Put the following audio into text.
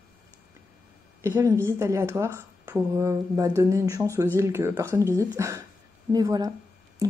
Et faire une visite aléatoire pour donner une chance aux îles que personne visite. Mais voilà.